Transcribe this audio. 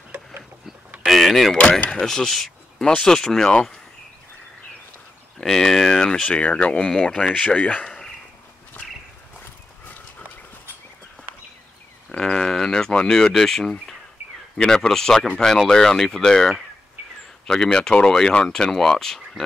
And anyway, this is my system, y'all. And let me see here, I got one more thing to show you. And there's my new addition. I'm gonna put a second panel there underneath of there. So give me a total of 810 watts.